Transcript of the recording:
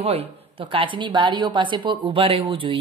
હોય તો કાચની બારીઓ પાસે પણ ઊભા રહેવું જોઈએ.